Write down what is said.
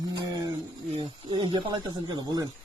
এই যে পালাইতেছেন কেন বলেন?